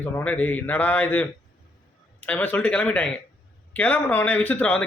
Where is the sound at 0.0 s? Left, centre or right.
Centre.